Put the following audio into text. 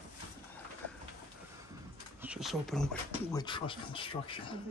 It's just open with truss construction.